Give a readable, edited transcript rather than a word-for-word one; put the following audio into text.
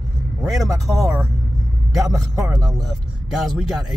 Ran to my car, got my car, and I left. Guys, we got a